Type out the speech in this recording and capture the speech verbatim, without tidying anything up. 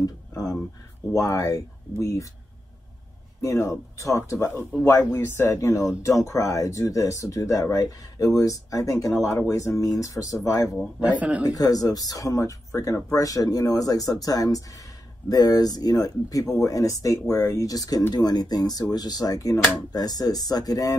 Um, why we've, you know, talked about, why we've said, you know, don't cry, do this or do that, right? It was, I think, in a lot of ways, a means for survival, right? Definitely. Because of so much freaking oppression, you know, it's like sometimes there's, you know, people were in a state where you just couldn't do anything. So it was just like, you know, that's it, suck it in.